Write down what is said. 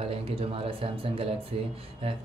वाले हैं कि जो हमारा सैमसंग गैलेक्सी।